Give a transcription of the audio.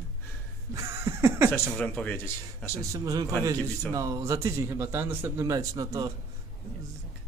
Co jeszcze możemy powiedzieć naszym Jeszcze możemy powiedzieć, kibicom? No za tydzień chyba, tak? Następny mecz, no to.